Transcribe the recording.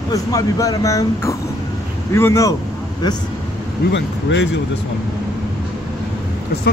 This might be better, man. Even though this, we went crazy with this one. It's